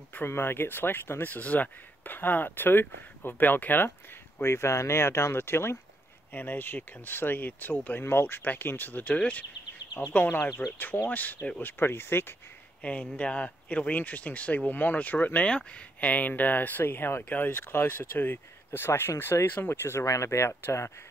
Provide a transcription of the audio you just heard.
From Get Slashed, and this is part two of Balcatta. We've now done the tilling, and as you can see, it's all been mulched back into the dirt. I've gone over it twice. It was pretty thick, and it'll be interesting to see. We'll monitor it now and see how it goes closer to the slashing season, which is around about